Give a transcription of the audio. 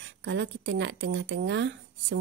Kalau kita nak tengah-tengah,